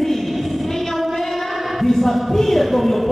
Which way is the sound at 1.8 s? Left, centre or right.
Centre.